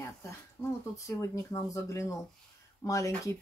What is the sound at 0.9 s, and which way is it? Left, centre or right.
Speech, left.